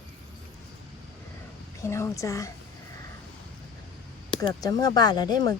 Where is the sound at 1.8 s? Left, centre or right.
Centre.